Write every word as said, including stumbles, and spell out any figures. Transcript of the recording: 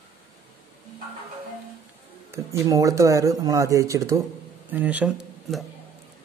ഈ മുകളിലത്തെ വയറ് നമ്മൾ ആദ്യം അയച്ചെടുത്തു. അതിനുശേഷം ഇതാ.